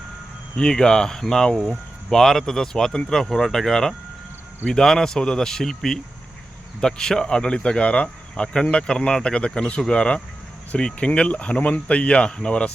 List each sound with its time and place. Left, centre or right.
0.5 s speech: centre